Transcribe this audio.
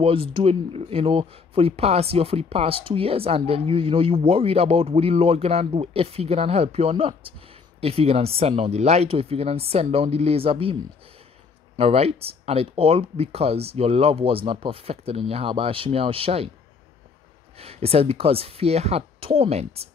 Was doing, you know, for the past year, for the past 2 years, and then you worried about what the Lord gonna do, if he gonna help you or not, if he gonna send down the light or if he gonna send down the laser beam. All right? And it all because your love was not perfected in Yahweh Hashem Yahushai. It says, because fear had torment.